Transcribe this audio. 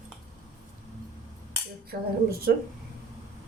Yufkalarımızı.